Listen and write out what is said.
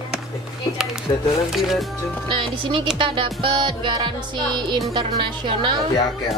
Nah, di sini kita dapat garansi internasional.